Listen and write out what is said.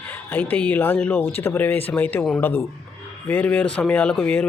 అయితే ఈ లాంజ్లో ఉచిత ప్రవేశం అయితే ఉండదు. వేరు వేరు సమయాలకు వేరు.